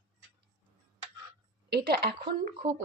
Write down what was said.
এটা এখন খুব।